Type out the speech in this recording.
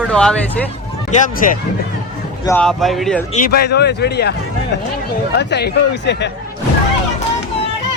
આવે છે. કેમ છે? જો આ ભાઈ વિડીયો, ઈ ભાઈ જોવે છે વિડીયો. અચ્છા, એવું છે.